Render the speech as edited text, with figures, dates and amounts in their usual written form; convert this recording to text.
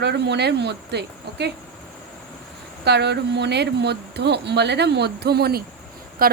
মনের মধ্যে, ওকে, কারোর মনের মধ্য বলে না মধ্যমণি। কারোর।